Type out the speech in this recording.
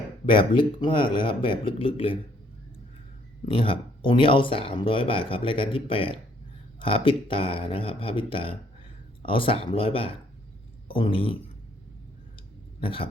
แบบลึกมากเลยครับ แบบลึกๆเลย นี่ครับ องค์นี้เอา300 บาทครับ รายการที่8พระปิดตานะครับพระปิดตา เอา300 บาท องค์นี้นะครับ